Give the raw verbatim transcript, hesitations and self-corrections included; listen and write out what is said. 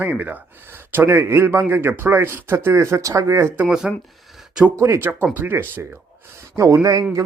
입니다. 전에 일반 경주 플라이 스타트에서 차기했던 것은 조건이 조금 불리했어요. 그러니까 온라인.